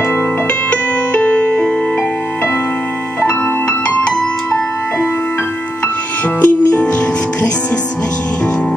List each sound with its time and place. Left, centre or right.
0.7 s music: left
3.3 s music: left
6.4 s music: left